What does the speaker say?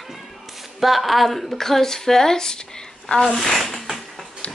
But because first,